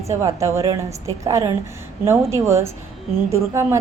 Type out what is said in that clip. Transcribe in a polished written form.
वातावरण असते, कारण 9 दिवस दुर्गा.